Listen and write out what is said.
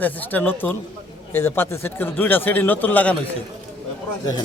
চেসিসটা নতুন, এই যে পাতি সেট কিন্তু দুইটা সেটই নতুন লাগানো হয়েছে, দেখেন।